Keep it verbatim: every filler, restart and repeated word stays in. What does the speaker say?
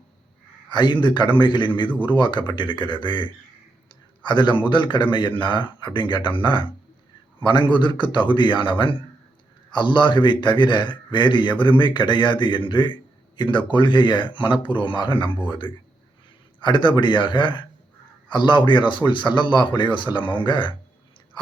ஐந்து கடமைகளின் மீது உருவாக்கப்பட்டிருக்கிறது. அதில் முதல் கடமை என்ன அப்படின்னு கேட்டோம்னா, வணங்குவதற்கு தகுதியானவன் அல்லாஹுவை தவிர வேறு எவருமே கிடையாது என்று இந்த கொள்கையை மனப்பூர்வமாக நம்புவது. அடுத்தபடியாக அல்லாஹுடைய ரசூல் ஸல்லல்லாஹு அலைஹி வஸல்லம் அவங்க.